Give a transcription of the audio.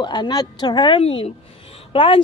And not to harm you. Plans.